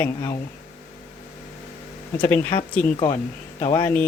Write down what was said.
งเอา มันจะเป็นภาพจริงก่อน แต่ว่าอันนี้